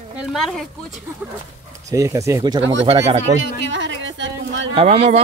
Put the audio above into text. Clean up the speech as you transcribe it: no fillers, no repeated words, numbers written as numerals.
El mar se escucha. Sí, es que así se escucha como que fuera caracol. Que vas a regresar con algo. Ah, vamos, vamos.